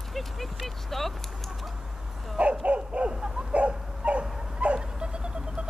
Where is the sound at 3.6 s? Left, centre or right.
Right.